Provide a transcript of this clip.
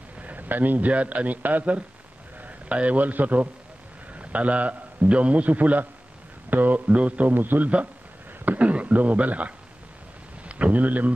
Aniŋ Jad, aniŋ Asar, a ye wolu soto a la joŋ musu fula to, doo too mu Zulfa, doo mu Balha. Ɲinnu lem.